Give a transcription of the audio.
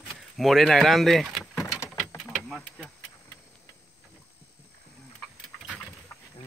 Morena grande. Mamacha.